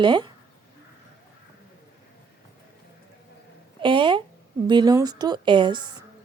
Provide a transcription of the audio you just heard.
A belongs to S.